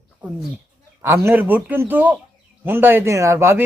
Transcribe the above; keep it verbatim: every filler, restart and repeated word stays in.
কোন? আপনার ভোট কিন্তু হুন্ডাই দিন আর ভাবি।